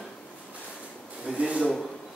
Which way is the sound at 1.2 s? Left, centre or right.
Right.